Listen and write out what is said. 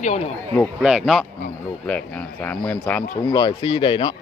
ลูกแรกเนาะลูกแรก33,000สูง104ได้เนาะ